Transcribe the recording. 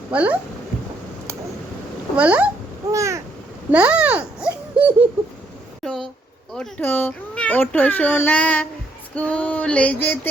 বলো বলো না। ওঠো ওঠো সোনা, স্কুলে যেতে।